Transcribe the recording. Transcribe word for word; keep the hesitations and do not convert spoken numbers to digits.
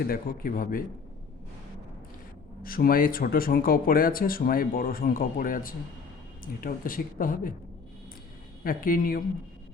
দেখো কিভাবে সময়ে ছোট সংখ্যা ওপরে আছে, সময়ে বড় সংখ্যা ওপরে আছে, এটাও তো শিখতে হবে। একই নিয়ম।